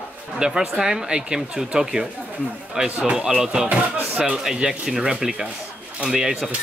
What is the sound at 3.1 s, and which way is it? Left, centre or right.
Speech, right.